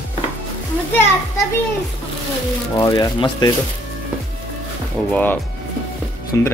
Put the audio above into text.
मुझे आता भी है इसको खोलना। वाह यार मस्त है ये तो। ओ वाह सुंदर।